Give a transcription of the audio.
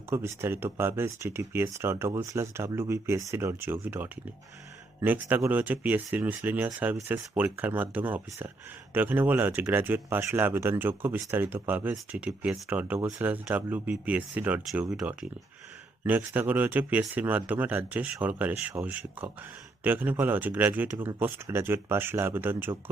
বিস্তারিত পাবে https://wbpsc.gov.in। Next দেখো রয়েছে পিএসসির মিসলেনিয়াস সার্ভিসেস পরীক্ষার মাধ্যমে অফিসার। তো এখানে বলা হচ্ছে গ্র্যাজুয়েট পাশ হলে আবেদনযোগ্য। বিস্তারিত পাবে https://wbpsc.gov.in। Next দেখো রয়েছে পিএসসির মাধ্যমে রাজ্যের সরকারের সহশিক্ষক। তো এখানে বলা হচ্ছে গ্র্যাজুয়েট এবং পোস্ট গ্র্যাজুয়েট পাশ হলে আবেদনযোগ্য।